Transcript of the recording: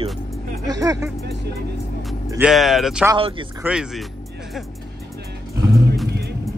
Yeah, the Trackhawk is crazy. Yeah.